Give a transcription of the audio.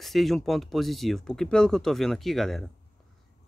Seja um ponto positivo, porque pelo que eu tô vendo aqui, galera,